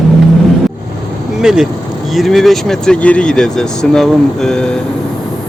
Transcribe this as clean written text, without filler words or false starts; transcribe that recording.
Melih, 25 metre geri gideceğiz. Sınavın.